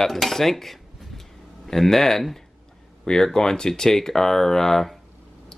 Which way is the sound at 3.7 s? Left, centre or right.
Centre.